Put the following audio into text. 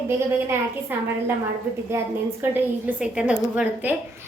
ಬೇಗ ಬೇಗನೆ ಹಾಕಿ ಸಾಂಬಾರೆಲ್ಲ ಮಾಡಿಬಿಟ್ಟಿದ್ದೆ. ಅದು ನೆನೆಸ್ಕೊಂಡ್ರೆ ಈಗಲೂ ಸಹಿತ ನಗು ಬರುತ್ತೆ.